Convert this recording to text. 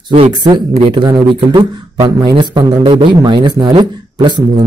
So x greater than or equal to -12 by -4 plus 3.